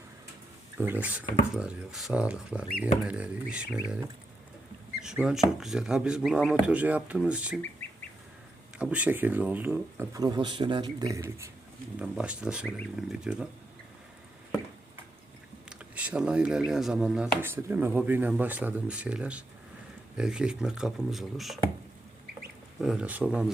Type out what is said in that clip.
Böyle sıkıntılar yok. Sağlıkları, yemeleri, içmeleri. Şu an çok güzel. Ha biz bunu amatörce yaptığımız için ha bu şekilde oldu. Ha, profesyonel değilik. Ben başta da söyledim videoda. İnşallah ilerleyen zamanlarda işte değil mi? Hobiyle başladığımız şeyler belki ekmek kapımız olur. Böyle sobamız.